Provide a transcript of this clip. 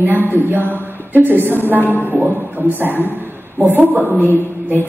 Nam tự do trước sự xâm lăng của Cộng sản. Một phút mặc niệm để.